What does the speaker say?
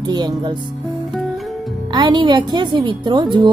Triangles. આ એની વ્યાખ્યા છે મિત્રો, જુઓ.